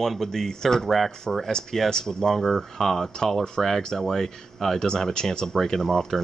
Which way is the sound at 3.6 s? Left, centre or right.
Centre.